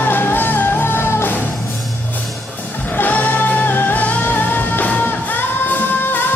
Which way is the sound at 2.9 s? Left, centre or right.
Left.